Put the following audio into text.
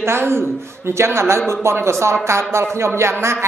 ទៅ។ អញ្ចឹងឥឡូវបើបុណ្យកុសលកើតដល់ខ្ញុំយ៉ាងណា។